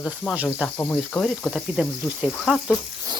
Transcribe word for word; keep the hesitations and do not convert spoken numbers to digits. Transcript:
Засмажую та помию сковорідку та підемо з Дусею в хату.